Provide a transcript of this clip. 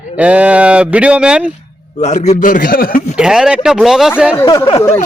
Video man লার্কির দরকার। হ্যাঁ, একটা ব্লগ আছে।